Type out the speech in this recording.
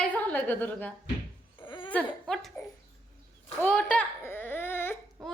काय झालं ग दुर्गा? चल उठ उठ.